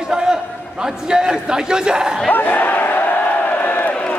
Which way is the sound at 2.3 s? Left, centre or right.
Left.